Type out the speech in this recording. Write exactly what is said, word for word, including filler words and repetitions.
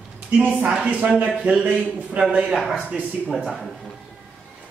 तिमी साथीसँग खेल्दै, उफ्रँदै र हाँस्दै सिक्न चाहन्थ्यौ।